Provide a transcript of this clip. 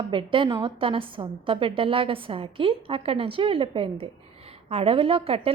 బిడ్డను తన సొంత బిడ్డలాగా సాకి అక్కడి నుంచి వెళ్ళిపోయింది. అడవిలో కట్టెలు.